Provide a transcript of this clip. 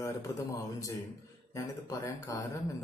ഉപകാരപ്രദമാവുകയും ചെയ്യും. ഞാനിത് പറയാൻ കാരണം എന്താ?